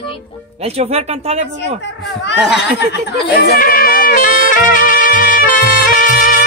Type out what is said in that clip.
El chofer, cantale, por favor.